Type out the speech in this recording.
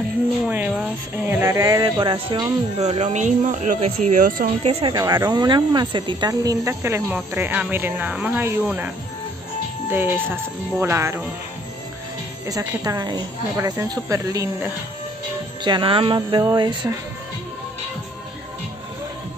Nuevas en el área de decoración veo lo mismo. Lo que sí veo son que se acabaron unas macetitas lindas que les mostré. Ah, miren, nada más hay una de esas, volaron. Esas que están ahí me parecen súper lindas. Ya nada más veo esas.